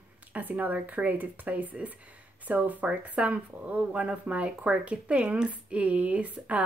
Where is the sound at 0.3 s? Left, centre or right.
Right.